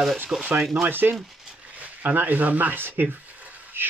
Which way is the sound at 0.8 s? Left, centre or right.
Right.